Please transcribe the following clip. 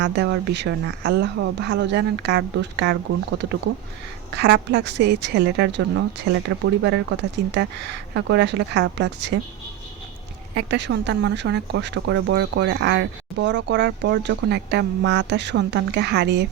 দেওয়ার বিষয় না। আল্লাহ ভালো জানেন কার দোষ কার গুণ কতটুকু। খারাপ লাগছে এই ছেলেটার জন্য, ছেলেটার পরিবারের কথা চিন্তা করে আসলে খারাপ লাগছে। একটা সন্তান মানুষ অনেক কষ্ট করে বড় করে, আর বড় করার পর যখন একটা মা তার সন্তানকে হারিয়ে।